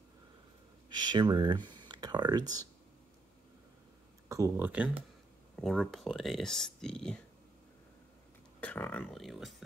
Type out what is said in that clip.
Shimmer cards. Cool looking. We'll replace the Conley with